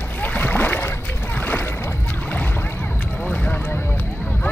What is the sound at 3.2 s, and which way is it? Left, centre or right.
Boat, left.